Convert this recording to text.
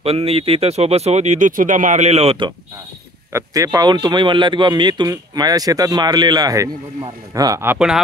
पण इथं सोबत सोबत विद्युत सुद्धा मारलेलं होतं. तर ते पाहून तुम्ही म्हणलात की बा मी माझ्या शेतात मारलेलं आहे. मी बहुत मारलं. हां, आपण हा.